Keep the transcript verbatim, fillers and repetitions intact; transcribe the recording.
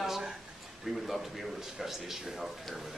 We would love to be able to discuss the issue of healthcare with